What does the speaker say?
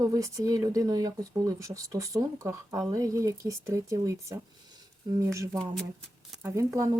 Ви з цією людиною якось були вже в стосунках, але є якісь треті лиця між вами. А він планує.